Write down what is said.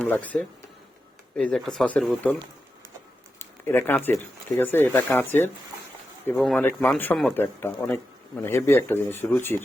লাগছে। এই যে একটা সসের বোতল, এটা কাঁচের, ঠিক আছে, এটা কাঁচের এবং অনেক মানসম্মত একটা, অনেক মানে হেভি একটা জিনিস, রুচির।